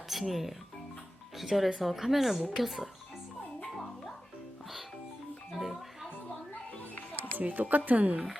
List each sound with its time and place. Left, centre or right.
0.1 s speech: centre
5.5 s music: centre
7.3 s speech: right